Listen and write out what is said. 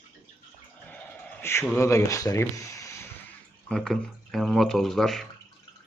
Şurada da göstereyim. Bakın hem vatozlar.